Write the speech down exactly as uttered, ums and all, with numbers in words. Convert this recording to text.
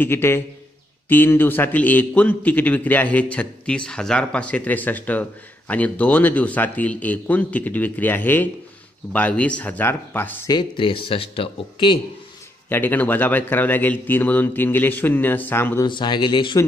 तिकिटे. तीन दिवसातील एकूण तिकीट विक्री आहे छत्तीस हजार पाचशे त्रेसष्ट आणि दोन दिवसातील एकूण तिकीट विक्री आहे बावीस हजार पाचशे त्रेसष्ट. ओके, या ठिकाणी वजाबाकी करावी लागेल. तीनमधून तीन गेले शून्य, सहामधून सहा गेले शून्य.